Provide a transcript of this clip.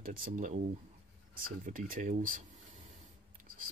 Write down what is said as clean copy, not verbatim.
Did some little silver details.